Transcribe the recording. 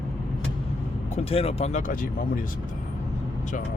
컨테이너 반납까지 마무리했습니다. 자,